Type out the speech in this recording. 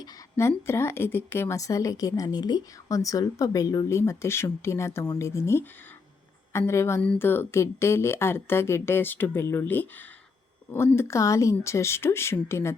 ನಂತರ ಇದಕ್ಕೆ ಮಸಾಲೆಗೆ ನಾನಿಲ್ಲಿ ಒಂದು ಸ್ವಲ್ಪ ಬೆಳ್ಳುಳ್ಳಿ ಮತ್ತು ಶುಂಠಿನ ತೊಗೊಂಡಿದ್ದೀನಿ. ಅಂದರೆ ಒಂದು ಗೆಡ್ಡೆಯಲ್ಲಿ ಅರ್ಧ ಗೆಡ್ಡೆಯಷ್ಟು ಬೆಳ್ಳುಳ್ಳಿ, ಒಂದು ಕಾಲು ಇಂಚಷ್ಟು ಶುಂಠಿನ.